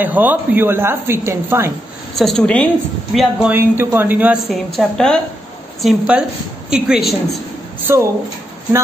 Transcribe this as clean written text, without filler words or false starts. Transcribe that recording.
I hope you all are fit and fine. So students, we are going to continue our same chapter, simple equations. So now